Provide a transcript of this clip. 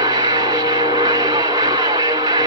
(no speech)